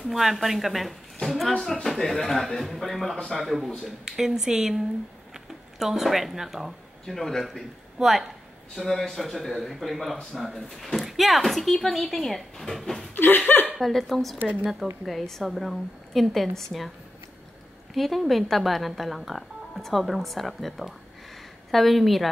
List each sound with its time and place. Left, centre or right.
0.0 s speech: centre
13.1 s a sound: left
13.7 s speech: centre
17.9 s speech: centre